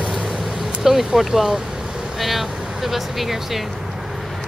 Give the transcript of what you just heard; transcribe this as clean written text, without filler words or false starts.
It's only 4:12. I know. The bus will be here soon.